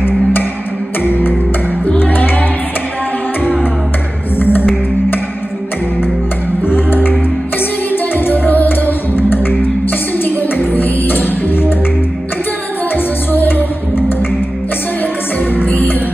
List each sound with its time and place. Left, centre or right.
0.0 s music: left
2.0 s music: left
4.4 s music: left
6.9 s music: left
12.9 s music: left
15.5 s music: left